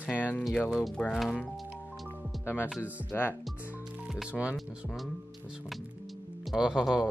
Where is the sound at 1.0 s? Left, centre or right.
Centre.